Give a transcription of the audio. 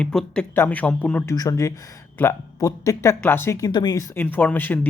প্রত্যেকটা আমি সম্পূর্ণ টিউশন যে প্রত্যেকটা ক্লাসেই কিন্তু আমি ইনফরমেশন।